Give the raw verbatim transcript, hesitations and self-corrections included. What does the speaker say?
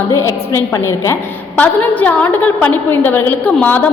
வந்து எக்ஸ்பிளைன் பண்ணியிருக்கேன். பதினஞ்சு ஆண்டுகள் பணிபுரிந்தவர்களுக்கு மாதம்.